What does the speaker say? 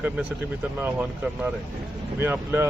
करण्यासाठी मी त्यांना आवाहन करणार आहे. मी आपल्या.